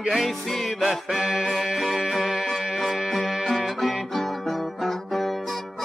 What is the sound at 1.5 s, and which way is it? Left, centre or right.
Music, centre.